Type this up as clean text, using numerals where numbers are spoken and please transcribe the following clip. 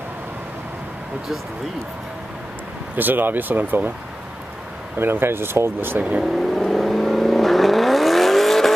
Well, just leave. Is it obvious that I'm filming? I mean, I'm kind of just holding this thing here.